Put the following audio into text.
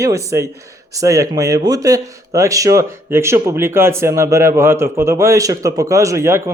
Ось цей, все як має бути. Так що, якщо публікація набере багато вподобайочок, то покажу, як